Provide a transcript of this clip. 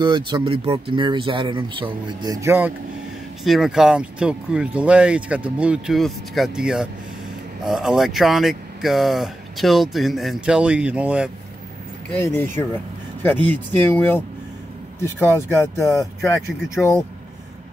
Good. Somebody broke the mirrors out of them, so they're junk. Steering columns, tilt, cruise, delay. It's got the Bluetooth. It's got the electronic tilt and telly and all that. Okay, it's got heated steering wheel. This car's got traction control.